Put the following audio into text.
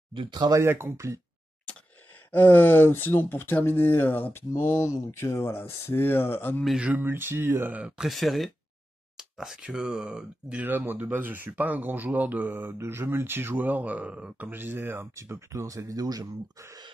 De travail accompli. Sinon, pour terminer rapidement, donc voilà, c'est un de mes jeux multi préférés. Parce que déjà, moi de base, je suis pas un grand joueur de jeux multijoueurs. Comme je disais un petit peu plus tôt dans cette vidéo, j'aime.